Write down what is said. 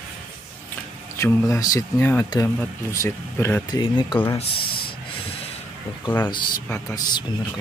Jumlah seatnya ada 40 seat, berarti ini kelas batas, bener.